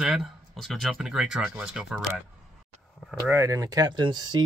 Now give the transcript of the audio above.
Said, let's go jump in the gray truck and let's go for a ride. All right, in the captain's seat.